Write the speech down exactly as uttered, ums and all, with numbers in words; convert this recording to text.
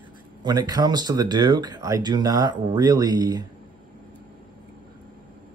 When it comes to the Duke, I do not really